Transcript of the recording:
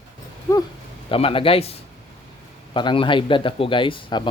Huh, tama na guys. Parang na high blood ako guys habang